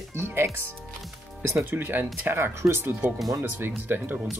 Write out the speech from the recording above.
EX ist natürlich ein Terra Crystal Pokémon, deswegen sieht der Hintergrund so